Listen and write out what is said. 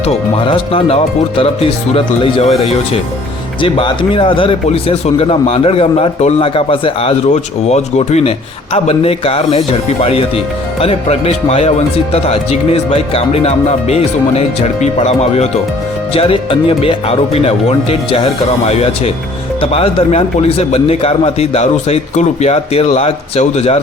જથ્થો મહારાષ્ટ્રના નવાપુર તરફથી સુરત લઈ જવાઈ રહ્યો છે. જે બાતમીના આધારે પોલીસે સોનગઢના માંડળ ગામના ટોલનાકા પાસે આજ રોજ વોચ ગોઠવીને આ બંને કારને ઝડપી પાડી હતી અને પ્રજ્ઞેશ માહ્યાવંશી તથા જિગ્નેશભાઈ કામડી નામના બે ઇસમોને ઝડપી પાડવામાં આવ્યો હતો, જ્યારે અન્ય બે આરોપીને વોન્ટેડ જાહેર કરવામાં આવ્યા છે. તપાસ દરમિયાન પોલીસે બંને કારમાંથી દારૂ સહિત કુલ રૂપિયા 13,14,000.